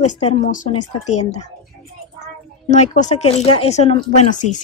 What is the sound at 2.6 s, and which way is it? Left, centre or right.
Speech, left.